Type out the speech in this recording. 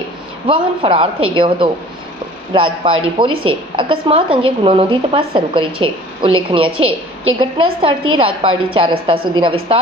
વાહન ફરાર થઈ ગયો હતો. રાજપારડી પોલીસે અકસ્માત અંગે ગુનો નોંધી તપાસ શરૂ કરી છે. ઉલ્લેખનીય છે કે ઘટના સ્થળથી રાજપારડી ચાર રસ્તા સુધીના વિસ્તાર.